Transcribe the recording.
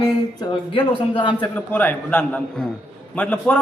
आम्ही गेलो समजा, आमच्याकडे पोरं आहे लहान लहान पोरं. म्हटलं पोरा.